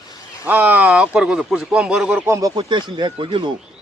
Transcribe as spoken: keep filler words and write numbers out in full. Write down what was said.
হ্যাঁ করে করে পড়ছি কম বড় করে কম বড় করতে আসলি কই গেল।